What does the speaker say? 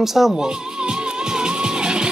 Someone.